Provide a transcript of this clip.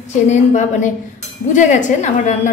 চেনেন বা মানে বুঝে গেছেন আমার রান্নার।